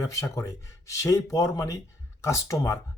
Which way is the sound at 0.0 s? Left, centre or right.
Left.